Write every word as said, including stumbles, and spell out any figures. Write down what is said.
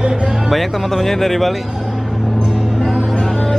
Banyak teman-temannya dari Bali.